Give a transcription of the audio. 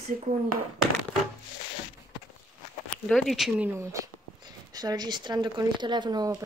Secondo 12 minuti. Sto registrando con il telefono.